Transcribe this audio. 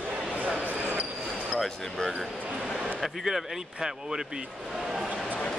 Probably Zinburger. If you could have any pet, what would it be?